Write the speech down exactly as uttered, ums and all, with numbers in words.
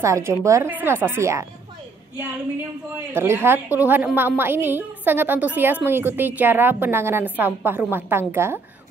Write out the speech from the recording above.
Jember, Selasa siang. Terlihat puluhan emak-emak ini sangat antusias mengikuti cara penanganan sampah rumah tangga.